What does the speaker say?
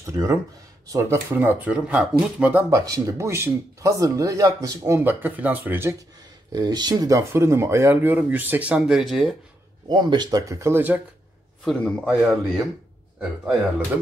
Karıştırıyorum. Sonra da fırına atıyorum. Ha, unutmadan bak şimdi bu işin hazırlığı yaklaşık 10 dakika falan sürecek. Şimdiden fırınımı ayarlıyorum. 180 dereceye 15 dakika kalacak. Fırınımı ayarlayayım. Evet, ayarladım.